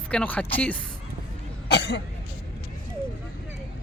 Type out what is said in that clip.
কেন খাচ্ছিস?